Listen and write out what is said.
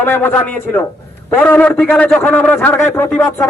মজা নিয়েছিল। পরবর্তীকালে যখন আমরা ঝাড়গাঁয় প্রতিবাদ সভা